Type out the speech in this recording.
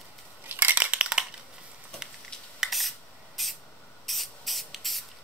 (no speech)